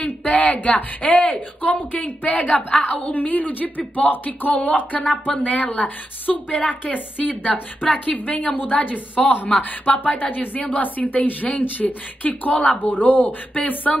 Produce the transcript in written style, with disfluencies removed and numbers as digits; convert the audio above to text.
Pega, ei, como quem pega o milho de pipoca e coloca na panela superaquecida para que venha mudar de forma. Papai tá dizendo assim, tem gente que colaborou pensando